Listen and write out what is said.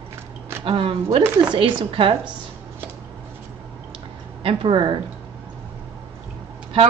What is this Ace of Cups? Emperor. Power.